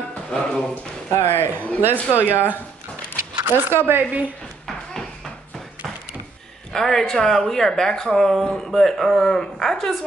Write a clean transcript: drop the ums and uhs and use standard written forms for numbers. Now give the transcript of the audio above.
Uh-oh. All right, let's go, y'all. Let's go, baby. All right, y'all, we are back home, but I just